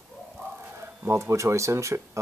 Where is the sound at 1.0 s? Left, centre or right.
Right.